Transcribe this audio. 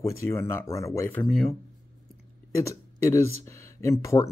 With you and not run away from you. It is important.